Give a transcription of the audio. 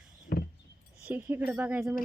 इकडं बघायचं.